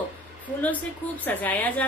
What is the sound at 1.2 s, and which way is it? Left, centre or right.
Speech, centre.